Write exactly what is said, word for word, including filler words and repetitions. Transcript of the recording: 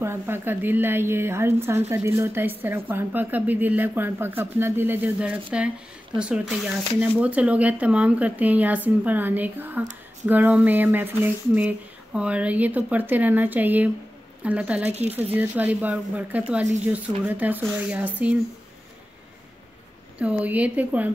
कुरान पाक का दिल है, ये हर इंसान का दिल होता है, इस तरह कुरान पाक का भी दिल है, कुरान पाक का अपना दिल है जो धड़कता है तो सूरत यासीन है। बहुत से लोग एहतमाम करते हैं यासीन पढ़ाने का घरों में, महफ़िल में, और ये तो पढ़ते रहना चाहिए। अल्लाह ताला की फ़ज़ीलत वाली बरकत वाली जो सूरत है सूरह यासीन। तो ये थे कुरान।